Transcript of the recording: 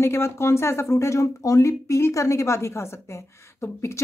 के बाद कौन सा ऐसा फ्रूट है जो हम ओनली पील करने के बाद ही खा सकते हैं? तो पिक्चर।